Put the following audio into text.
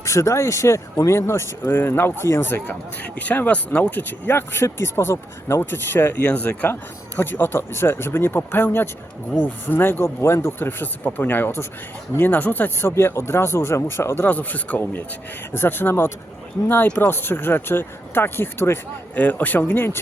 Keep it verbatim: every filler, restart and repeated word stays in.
Przydaje się umiejętność y, nauki języka. I chciałem Was nauczyć, jak w szybki sposób nauczyć się języka. Chodzi o to, że, żeby nie popełniać głównego błędu, który wszyscy popełniają. Otóż nie narzucać sobie od razu, że muszę od razu wszystko umieć. Zaczynamy od najprostszych rzeczy, takich, których y, osiągnięcie.